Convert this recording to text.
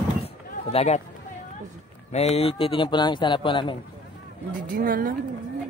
Sa dagat. May titingnan po ng isda na po namin. Hindi din alam.